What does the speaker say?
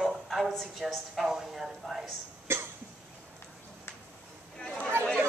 I would suggest following that advice.